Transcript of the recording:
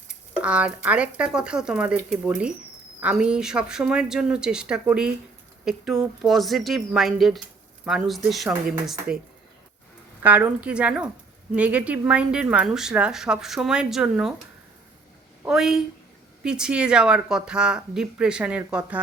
আর আরেকটা কথাও তোমাদেরকে বলি, আমি সবসময়ের জন্য চেষ্টা করি একটু পজিটিভ মাইন্ডেড মানুষদের সঙ্গে মিশতে। কারণ কি জানো, নেগেটিভ মাইন্ডের মানুষরা সব সময়ের জন্য ওই পিছিয়ে যাওয়ার কথা, ডিপ্রেশনের কথা।